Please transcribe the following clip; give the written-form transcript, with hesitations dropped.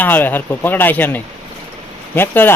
હવે હરખું પકડાય છે નહીં. મેકતો જા.